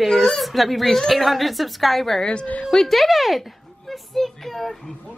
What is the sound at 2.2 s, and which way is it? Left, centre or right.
Speech, left.